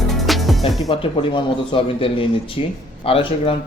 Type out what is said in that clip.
একটি পাত্রে পরিমাণ মতো সয়াবিন তেল নিয়ে নিচ্ছি। 250 গ্রাম।